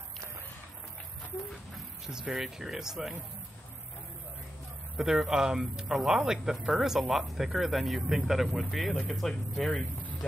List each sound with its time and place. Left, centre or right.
1.7 s speech: centre
4.9 s speech: centre
9.7 s speech: left